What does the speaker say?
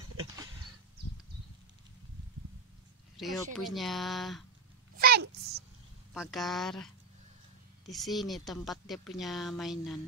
Rio punya fence. Pagar. Di sini tempat dia punya mainan.